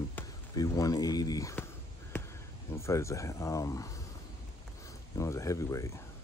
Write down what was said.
Be 180 and fight as a you know, as a heavyweight.